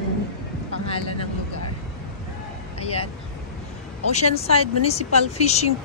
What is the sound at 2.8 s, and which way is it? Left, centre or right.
Vehicle, centre.